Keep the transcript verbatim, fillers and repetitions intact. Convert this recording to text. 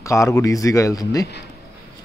Car కూడా ఈజీగా వెళ్తుంది.